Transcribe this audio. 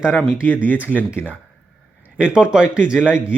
তারা মিটিয়ে দিয়েছিলেন কিনা। এরপর কয়েকটি জেলায় গিয়ে।